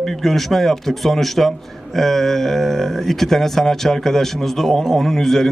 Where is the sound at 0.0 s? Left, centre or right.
Centre.